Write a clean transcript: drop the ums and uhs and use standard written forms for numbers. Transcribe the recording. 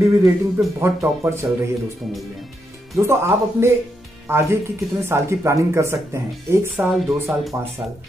Rating पे बहुत top पर चल रही है दोस्तों मूवी है। दोस्तों आप अपने आगे की कितने साल की प्लानिंग कर सकते हैं, 1 साल, 2 साल, 5 साल।